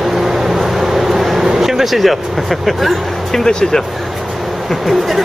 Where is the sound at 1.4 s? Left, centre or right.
Centre.